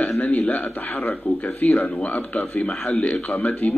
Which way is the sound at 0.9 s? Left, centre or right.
Left.